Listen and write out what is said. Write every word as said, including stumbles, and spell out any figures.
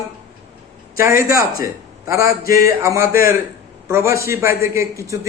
চাহিদা আছে, তারা যে আমাদের প্রবাসী ভাইদেরকে কিছুদিন।